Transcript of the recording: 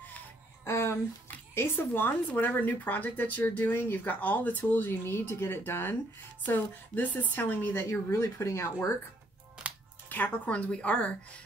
Ace of Wands, whatever new project that you're doing, you've got all the tools you need to get it done. So this is telling me that you're really putting out work. Capricorns, we are.